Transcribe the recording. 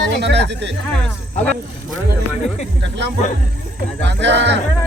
नना चिते। टकलाम।